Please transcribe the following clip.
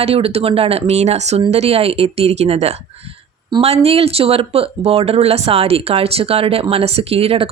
ഉടുത്തുകൊണ്ടാണ് മീന സുന്ദരിയായി എത്തിയിരിക്കുന്നത്. മഞ്ഞയിൽ ചുവപ്പ് ബോർഡറുള്ള സാരി കാഴ്ചക്കാരുടെ മനസ്സ് കീഴടക്കും.